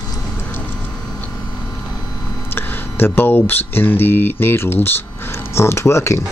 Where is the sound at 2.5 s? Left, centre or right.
Left.